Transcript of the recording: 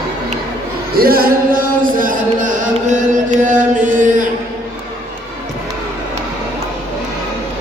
يا هلا وسهلا بالجميع.